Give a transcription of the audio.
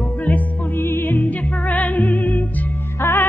Blissfully indifferent.